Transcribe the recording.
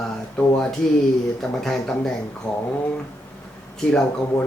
ตัวที่จะมาแทนตำแหน่งของ ที่เรากังวล